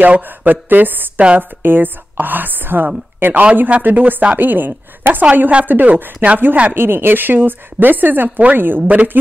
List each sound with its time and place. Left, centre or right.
0.0 s speech: right
0.5 s a woman's voice: right
6.7 s a woman's voice: right